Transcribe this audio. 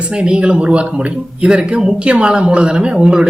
நீங்களும் உருவாக்க முடியும். இதற்கு முக்கியமான மூலதனமே உங்களுடைய.